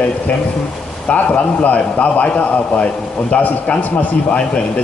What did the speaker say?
Kämpfen, da dranbleiben, da weiterarbeiten und da sich ganz massiv einbringen.